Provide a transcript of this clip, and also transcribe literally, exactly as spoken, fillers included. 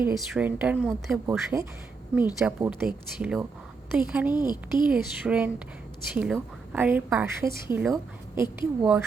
রেস্টুরেন্টটার মধ্যে বসে মির্জাপুর দেখছিল। তো এখানে একটি রেস্টুরেন্ট ছিল আর এর পাশে ছিল একটি ওয়াশ।